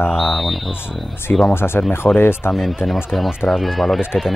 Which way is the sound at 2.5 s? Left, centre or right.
Centre.